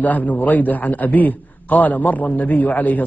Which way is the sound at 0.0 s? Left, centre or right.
Left.